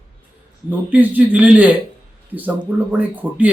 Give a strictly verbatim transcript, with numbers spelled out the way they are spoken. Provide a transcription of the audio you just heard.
Notice जी दिलेली आहे ती संपूर्णपणे खोटी आहे.